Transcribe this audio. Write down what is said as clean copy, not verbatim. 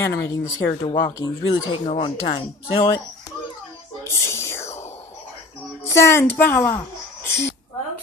Animating this character walking is really taking a long time. So you know what? Sand power!